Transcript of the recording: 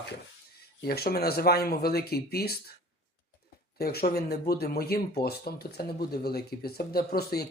І якщо ми називаємо Великий піст, то якщо він не буде моїм постом, то це не буде Великий піст. Це буде просто як